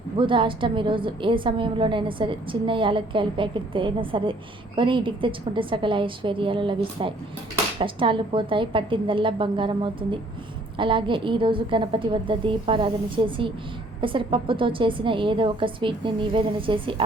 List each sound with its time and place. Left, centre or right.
0.2 s a woman's voice: centre